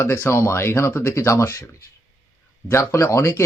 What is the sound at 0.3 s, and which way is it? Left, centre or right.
Speech, left.